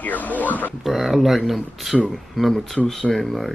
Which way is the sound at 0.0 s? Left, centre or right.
Left.